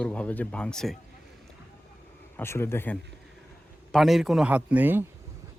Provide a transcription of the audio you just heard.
ভাবে যে ভাঙছে, আসলে দেখেন পানির কোনো হাত নেই।